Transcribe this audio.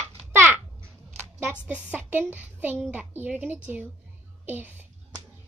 Fat. That's the second thing that you're gonna do if